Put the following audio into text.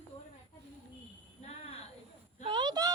এইটা।